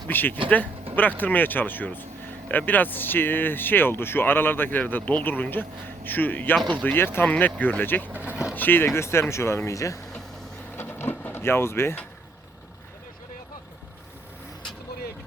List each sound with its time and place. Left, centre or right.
0.1 s speech: left
7.3 s speech: left
8.1 s speech: right
8.5 s speech: left
9.0 s speech: left
10.8 s a sound: left